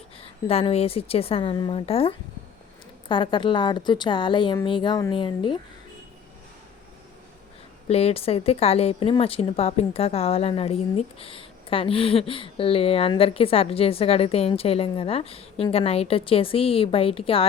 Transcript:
దాన్ని వేసి ఇచ్చేసాను అనమాట. కరకరలాడుతూ చాలా యమ్మీగా ఉన్నాయండి. ప్లేట్స్ అయితే ఖాళీ అయిపోయినాయి. మా చిన్న పాప ఇంకా కావాలని అడిగింది, కానీ అందరికీ సర్వ్ చేసి అడిగితే ఏం చేయలేం కదా. ఇంకా నైట్ వచ్చేసి బయటికి.